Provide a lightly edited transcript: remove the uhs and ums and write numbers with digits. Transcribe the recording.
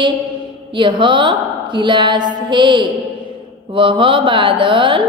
यह गिलास है, वह बादल।